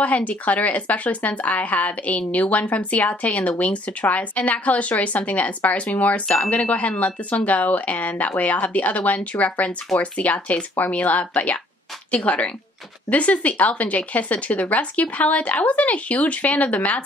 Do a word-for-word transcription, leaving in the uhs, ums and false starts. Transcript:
Ahead and declutter it, especially since I have a new one from Ciate in the wings to try, and that color story is something that inspires me more, so I'm gonna go ahead and let this one go, and that way I'll have the other one to reference for Ciate's formula. But yeah, decluttering. This is the e l f and Jkissa To The Rescue palette. I wasn't a huge fan of the mattes.